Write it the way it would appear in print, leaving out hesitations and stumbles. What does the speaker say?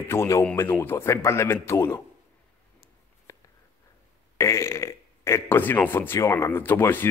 21 e un minuto, sempre alle 21. E così non funziona, non ti puoi uscire.